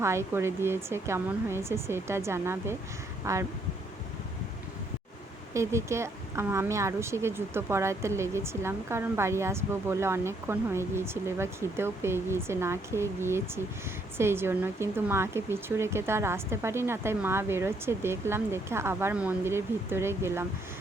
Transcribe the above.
High করে দিয়েছে, কেমন হয়েছে সেটা জানাবে। আর এদিকে আমি আরুষিকে জুতো পরাতে লেগেছিলাম, কারণ বাড়ি আসবো বলে অনেকক্ষণ হয়ে গিয়েছিলো, এবার খিদেও পেয়ে গিয়েছে, না খেয়ে গিয়েছি সেই জন্য। কিন্তু মাকে পিছু রেখে তো আর আসতে পারি না, তাই মা বেরোচ্ছে দেখলাম, দেখে আবার মন্দিরের ভিতরে গেলাম।